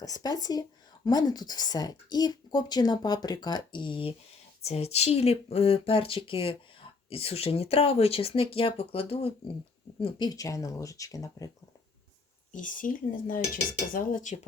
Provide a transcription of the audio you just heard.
Спеції. У мене тут все. І копчена паприка, і це чилі, перчики, і сушені трави, і чесник. Я покладу, ну, пів чайної ложечки, наприклад. І сіль, не знаю, чи сказала, чи.